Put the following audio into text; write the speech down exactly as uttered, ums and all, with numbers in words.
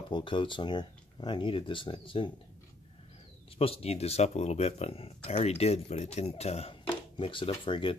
Couple of coats on here. I needed this and it didn't. You're supposed to knead this up a little bit, but I already did, but it didn't uh, mix it up very good.